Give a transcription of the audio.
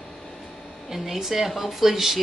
And they said hopefully she